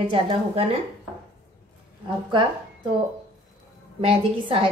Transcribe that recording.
ज़्यादा होगा ना आपका तो मैदे की सहायता।